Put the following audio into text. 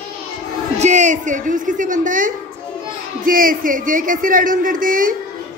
जे से। जूस किससे बनता है? जे से। जे कैसे राइट डाउन करते हैं?